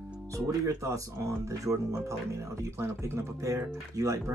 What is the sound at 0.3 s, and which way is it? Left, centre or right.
Speech, right.